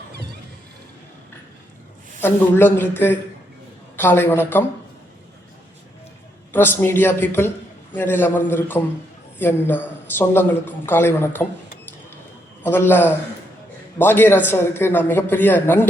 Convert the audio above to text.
அன்பு உள்ளங்களுக்கு காலை வணக்கம். Press media people, மேடையில் அமர்ந்திருக்கும் என் சொந்தங்களுக்கும் காலை வணக்கம். முதல்ல பாக்யராஜ் சாருக்கு நான் மிகப்பெரிய நன்றி.